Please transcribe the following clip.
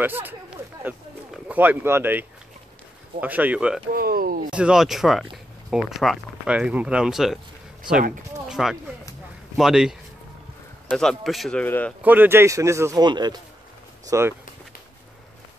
Quite muddy. I'll show you it. Whoa. This is our track, or track, I even pronounce it. So track. Muddy. There's like bushes over there. According to Jason, this is haunted. So.